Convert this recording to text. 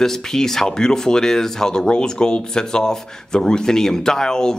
This piece, how beautiful it is, how the rose gold sets off the ruthenium dial,